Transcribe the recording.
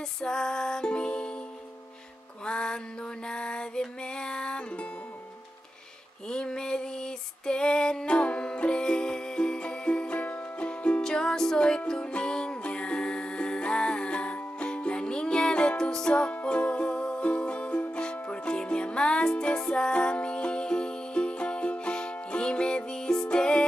A mí cuando nadie me amó y me diste nombre. Yo soy tu niña, la niña de tus ojos, porque me amaste a mí y me diste.